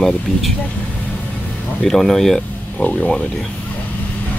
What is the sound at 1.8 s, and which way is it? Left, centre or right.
Speech, centre.